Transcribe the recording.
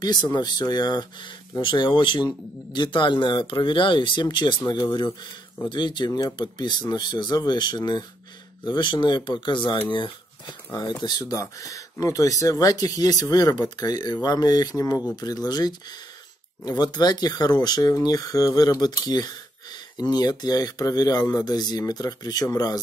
Подписано все, потому что я очень детально проверяю, всем честно говорю. Вот видите, у меня подписано все, завышенные показания. А, это сюда. Ну, то есть в этих есть выработка, вам я их не могу предложить. Вот в этих хорошие, в них выработки нет, я их проверял на дозиметрах, причем разные.